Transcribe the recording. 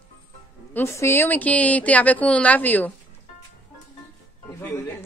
Um filme que tem a ver com um navio. Um filme, né?